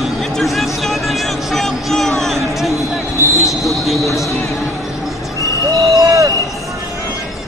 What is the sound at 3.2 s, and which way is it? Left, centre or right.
Basketball bounce, right.